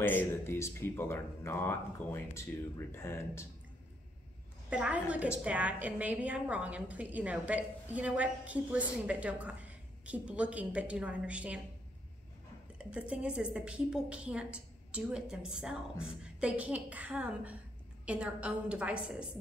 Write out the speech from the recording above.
Way that these people are not going to repent. But I look at that, and maybe I'm wrong, and please, you know, but you know what? Keep listening, but don't keep looking, but do not understand. The thing is the people can't do it themselves. They can't come in their own devices.